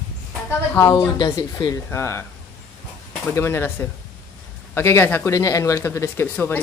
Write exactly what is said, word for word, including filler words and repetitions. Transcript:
How does it feel? Ha. Bagaimana rasa? Okay guys, aku Daniel and welcome to The Scape. So pada